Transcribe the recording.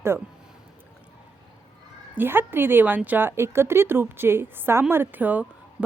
ह्या त्रिदेवांच्या एकत्रित रूपचे सामर्थ्य.